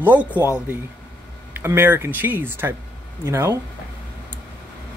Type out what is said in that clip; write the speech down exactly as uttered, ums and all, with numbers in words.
Low quality American cheese type, you know?